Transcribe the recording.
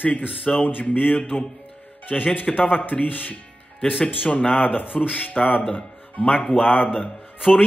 Perseguição, de medo. Tinha gente que estava triste, decepcionada, frustrada, magoada. Foram